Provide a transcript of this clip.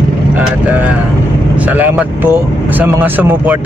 At salamat po sa mga sumuporta.